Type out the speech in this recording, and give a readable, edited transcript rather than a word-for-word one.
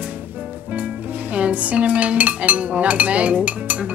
And cinnamon and nutmeg.